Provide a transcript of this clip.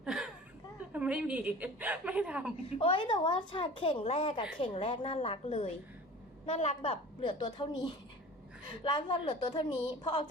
ไม่มี ไม่ทำ โอ๊ยแต่ว่าฉากเข่งแรกอะเข่งแรกน่ารักเลย น่ารักแบบเหลือตัวเท่านี้ ร้านสั้นเหลือตัวเท่านี้พอออก